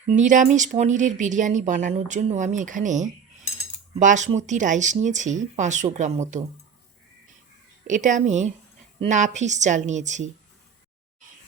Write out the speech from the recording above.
নিরামিষ পনিরের বিরিয়ানি বানানোর জন্য আমি এখানে বাসমতি রাইস নিয়েছি 500 গ্রাম মতো। এটা আমি নাফিস চাল নিয়েছি।